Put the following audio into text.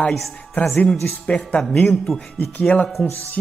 Trazendo despertamento e que ela consiga.